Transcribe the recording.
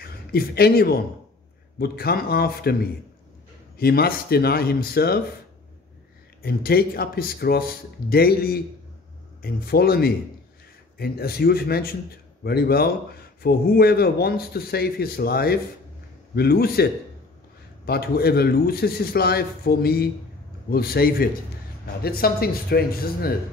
If anyone would come after me, he must deny himself and take up his cross daily and follow me. And as you've mentioned very well, for whoever wants to save his life will lose it, but whoever loses his life for me will save it. Now that's something strange, isn't it?